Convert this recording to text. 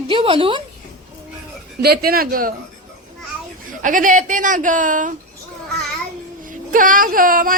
घेऊ बनवून देते ना ग. अगं देते ना ग. का ग?